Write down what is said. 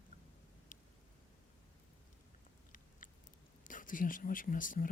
W 2018.